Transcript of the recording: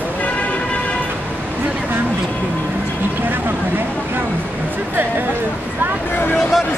Lütfen bekleyin.